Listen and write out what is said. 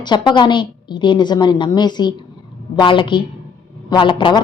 చెప్పగానే ఇదే నిజమని నమ్మేసి వాళ్ళకి వాళ్ళ ప్రవర్తన.